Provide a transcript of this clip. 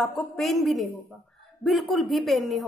आपको पेन भी नहीं होगा, बिल्कुल भी पेन नहीं होगा।